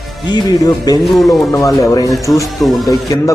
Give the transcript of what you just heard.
ఈ వీడియో బెంగళూరులో ఉన్న వాళ్ళు ఎవరైనా చూస్తూ ఉంటే కింద.